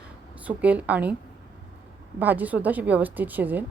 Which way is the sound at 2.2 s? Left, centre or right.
Centre.